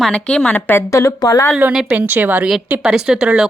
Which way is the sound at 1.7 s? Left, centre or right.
Centre.